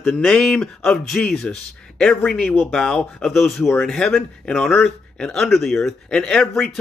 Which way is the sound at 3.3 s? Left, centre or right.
Centre.